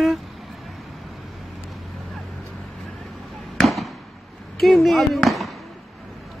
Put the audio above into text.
¿Quién eres?